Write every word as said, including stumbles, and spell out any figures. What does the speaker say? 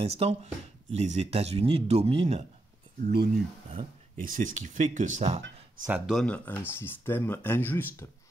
L'instant, les États-Unis dominent l'ONU. Hein, et c'est ce qui fait que ça, ça donne un système injuste.